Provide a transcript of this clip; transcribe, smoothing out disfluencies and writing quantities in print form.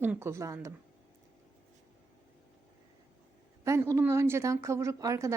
Un kullandım. Ben unumu önceden kavurup arkadaşlar.